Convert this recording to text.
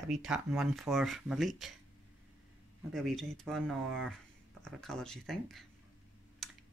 A wee tartan one for Malik. Maybe a wee red one or whatever colours you think.